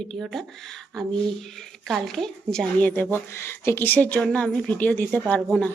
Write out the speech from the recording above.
ভিডিওটা আমি কালকে জানিয়ে দেব যে কিসের জন্য আমি ভিডিও দিতে পারবো না।